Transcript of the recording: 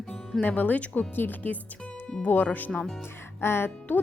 Невеличку кількість борошна. Тут